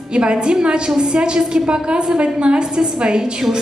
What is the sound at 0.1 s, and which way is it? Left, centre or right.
A woman's voice, right.